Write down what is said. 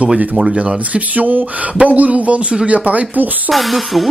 Trouverez directement le lien dans la description. Banggood vous vend ce joli appareil pour 109 €.